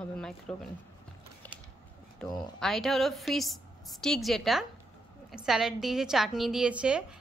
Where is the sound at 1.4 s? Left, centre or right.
Centre.